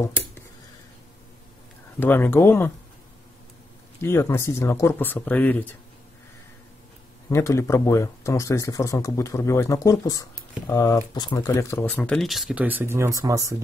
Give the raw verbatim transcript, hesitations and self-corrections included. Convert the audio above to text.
два мегаома и относительно корпуса проверить, нету ли пробоя. Потому что если форсунка будет пробивать на корпус, а впускной коллектор у вас металлический, то есть соединен с массой.